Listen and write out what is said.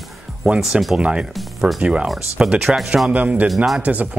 One simple night for a few hours. But the traction on them did not disappoint.